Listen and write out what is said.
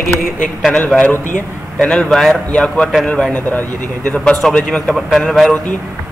कि एक tunnel wire होती है, टनल वायर, ये आपके पास टनल वायर नजर आ रही है, ठीक है। जैसे बस टोपोलॉजी में टनल वायर होती है।